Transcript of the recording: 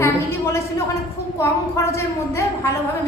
Family বলেছিল ওখানে খুব কম খরচের মধ্যে ভালোভাবে।